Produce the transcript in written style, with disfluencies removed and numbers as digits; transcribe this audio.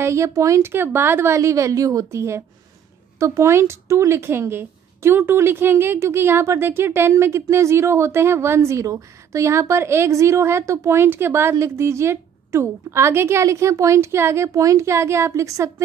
ये पॉइंट के बाद वाली वैल्यू होती है, तो 0.2 लिखेंगे। क्यों 2 लिखेंगे? क्योंकि यहाँ पर देखिए 10 में कितने ज़ीरो होते हैं, 1 0, तो यहाँ पर एक ज़ीरो है तो पॉइंट के बाद लिख दीजिए 2। आगे क्या लिखें पॉइंट के आगे? पॉइंट के आगे आप लिख सकते